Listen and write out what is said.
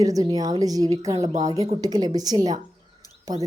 ഒരു ദുനിയാവിൽ ജീവിക്കാനുള്ള ഭാഗ്യം കുട്ടിക്ക് ലഭിച്ചില്ല.